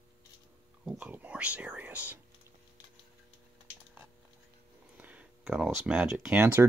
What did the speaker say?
A little more serious. Got all this magic cancer